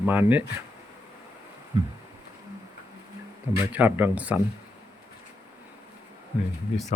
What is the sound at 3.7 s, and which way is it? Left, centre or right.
Speech, centre.